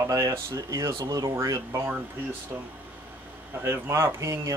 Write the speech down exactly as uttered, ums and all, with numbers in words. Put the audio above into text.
It is a little red barn piston. I have my opinion.